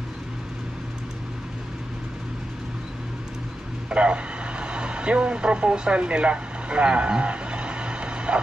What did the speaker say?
Yung proposal nila na.